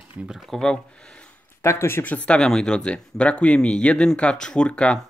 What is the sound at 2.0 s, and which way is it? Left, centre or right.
Speech, left.